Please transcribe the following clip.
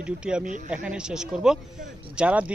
ভিডিওটি আমি এখানেই শেষ করব। যারা।